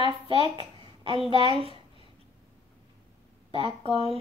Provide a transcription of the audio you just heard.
Traffic and then back on.